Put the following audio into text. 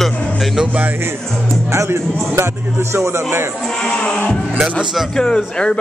Ain't nobody here. Actually, nah, niggas just showing up now. And that's what's up. Because everybody.